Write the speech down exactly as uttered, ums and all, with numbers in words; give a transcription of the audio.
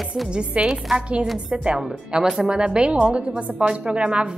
S de seis a quinze de setembro. É uma semana bem longa que você pode programar.